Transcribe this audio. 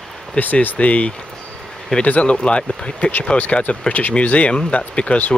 This is the, if it doesn't look like the picture postcards of the British Museum, that's because